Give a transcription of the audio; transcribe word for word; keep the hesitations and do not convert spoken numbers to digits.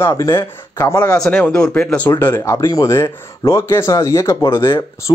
தான் அப்படின்னு கமலஹாசனே வந்து ஒரு பேட்டில் சொல்லிட்டாரு. அப்படிங்கும்போது லோகேஷ் கனகராஜ் இயக்க போகிறது.